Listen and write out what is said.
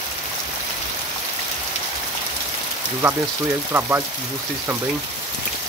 Deus abençoe aí o trabalho de vocês também.